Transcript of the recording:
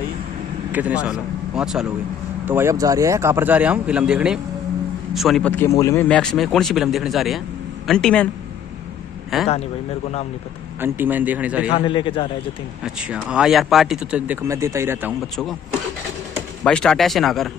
कितने साल हो? 5 साल हो गए। तो भाई अब जा रहे हैं, कहाँ पर जा रहे हैं हम फिल्म देखने? सोनीपत के मॉल में, मैक्स में। कौन सी फिल्म देखने जा रहे हैं? अंटी मैन है? पता नहीं भाई, मेरे को नाम नहीं पता। अंटी मैन देखने जा रहे हैं। दिखाने लेके जा रहा है जतिन। अच्छा हाँ यार, पार्टी तो देखो मैं देता ही रहता हूँ बच्चों को। भाई स्टार्ट ऐसे ना कर।